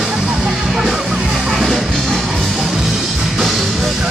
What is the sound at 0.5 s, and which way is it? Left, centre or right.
Music, centre.